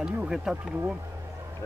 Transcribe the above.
Ali o retrato do homem.